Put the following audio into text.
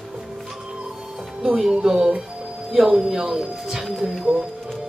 노인도 영영 잠들고.